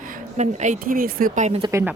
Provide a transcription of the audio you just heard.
มันไอที่บีซื้อไปมันจะเป็นแบบ